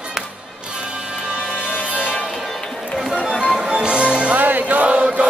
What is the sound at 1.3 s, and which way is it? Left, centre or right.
Music, right.